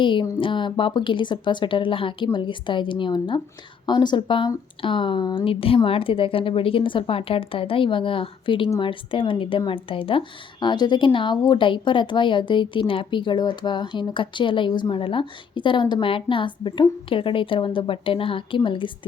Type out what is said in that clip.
ಪಾಪುಗೆ ಇಲ್ಲಿ ಸ್ವಲ್ಪ ಸ್ವೆಟರೆಲ್ಲ ಹಾಕಿ ಮಲಗಿಸ್ತಾ ಇದ್ದೀನಿ ಅವನ್ನ. ಅವನು ಸ್ವಲ್ಪ ನಿದ್ದೆ ಮಾಡ್ತಿದ್ದ, ಯಾಕಂದರೆ ಬೆಳಿಗ್ಗೆಯಿಂದ ಸ್ವಲ್ಪ ಆಟ ಆಡ್ತಾ ಇದ್ದ. ಇವಾಗ ಫೀಡಿಂಗ್ ಮಾಡಿಸ್ದೆ ಅವನು ನಿದ್ದೆ ಮಾಡ್ತಾಯಿದ್ದ. ಜೊತೆಗೆ ನಾವು ಡೈಪರ್ ಅಥವಾ ಯಾವುದೇ ರೀತಿ ನ್ಯಾಪಿಗಳು ಅಥವಾ ಏನು ಕಚ್ಚೆ ಎಲ್ಲ ಯೂಸ್ ಮಾಡಲ್ಲ. ಈ ಥರ ಒಂದು ಮ್ಯಾಟ್ನ ಹಾಸ್ಬಿಟ್ಟು ಕೆಳಗಡೆ ಈ ಥರ ಒಂದು ಬಟ್ಟೆನ ಹಾಕಿ ಮಲಗಿಸ್ತೀವಿ.